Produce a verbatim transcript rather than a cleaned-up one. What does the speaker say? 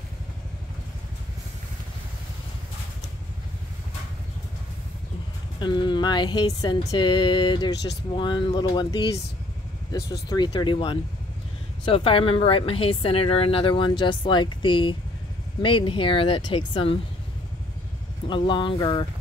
And my hay scented, there's just one little one. These, this was three thirty-one. So if I remember right, my hay scented are another one just like the maidenhair that takes them a longer.